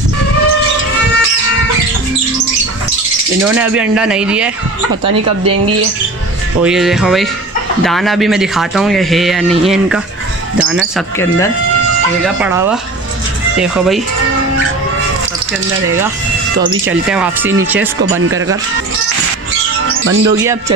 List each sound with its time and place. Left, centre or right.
3.4 s speech: centre
6.6 s speech: centre
10.6 s speech: centre
12.4 s speech: centre
16.8 s speech: centre
19.9 s music: right